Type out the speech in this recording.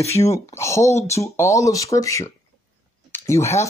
If you hold to all of Scripture, you have